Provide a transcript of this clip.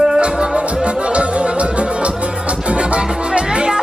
(no speech)